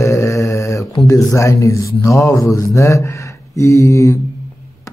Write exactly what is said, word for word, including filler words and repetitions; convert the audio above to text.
É, com designs novos, né? E